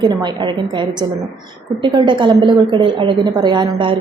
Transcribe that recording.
നുമായി അഴകൻ കയറി ചെല്ലുന്നു. കുട്ടികളുടെ കലമ്പലുകൾക്കിടയിൽ അഴകന് പറയാനുണ്ടായിരുന്ന.